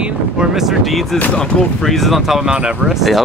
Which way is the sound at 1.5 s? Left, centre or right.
Centre.